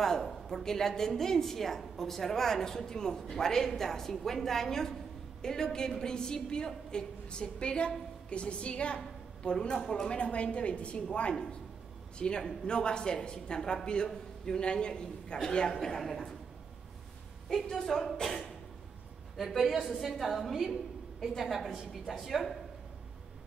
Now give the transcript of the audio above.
Porque la tendencia observada en los últimos 40, 50 años es lo que en principio se espera que se siga por unos por lo menos 20, 25 años. Si no, no va a ser así tan rápido de un año y cambiar tan grande. Estos son del periodo 60-2000, esta es la precipitación.